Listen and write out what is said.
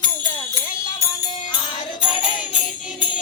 முக வேலவனே. ஆறுபடை வீட்டினிலே.